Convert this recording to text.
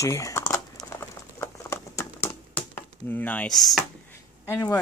Nice. Anyway.